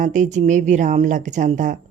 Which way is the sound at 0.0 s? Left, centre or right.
Right.